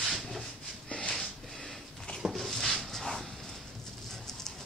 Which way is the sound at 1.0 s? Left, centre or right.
Centre.